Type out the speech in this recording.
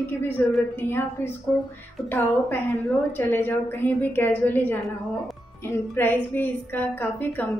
की भी ज़रूरत नहीं है, आप इसको उठाओ, पहन लो, चले जाओ कहीं भी कैजुअली जाना हो। एंड प्राइस भी इसका काफ़ी कम।